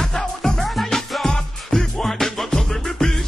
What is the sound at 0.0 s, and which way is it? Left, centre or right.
Music, centre.